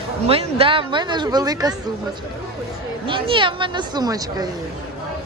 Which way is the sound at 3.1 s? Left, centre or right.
Centre.